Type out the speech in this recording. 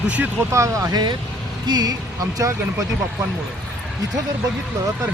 दूषित होत आहे की आमच्या गणपती बाप्पांमुळे. इथं जर बघितलं तर.